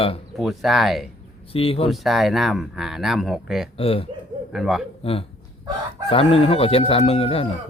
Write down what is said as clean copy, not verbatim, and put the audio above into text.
ผู้ชาย สี่คน ผู้ชายน้ำหาน้ำหกเด้ เออ อันบ่ เออ 31เขาก็เขียน31อยู่แล้วนี่